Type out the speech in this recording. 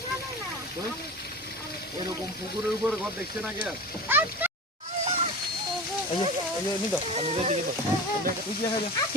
এরকম পুকুরের উপর ঘর দেখছে না কে? এই যে, এই যে, নিয়ে দাও, আমি এদিকে দাও। তুই কি খাইবা?